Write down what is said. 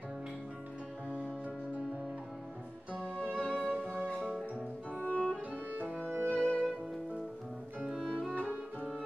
(no speech)